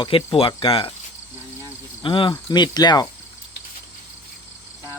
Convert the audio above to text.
เห็ดปวกกะ ยังเห็ด เออ มิดแล้ว ตา